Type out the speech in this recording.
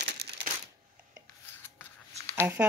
I found